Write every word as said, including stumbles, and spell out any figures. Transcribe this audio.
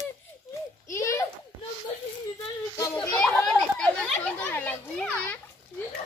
Y como vieron, está más hondo la laguna.